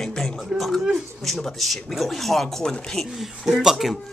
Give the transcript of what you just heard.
Bang, bang, motherfucker. What you know about this shit? We go hardcore in the paint. We fucking.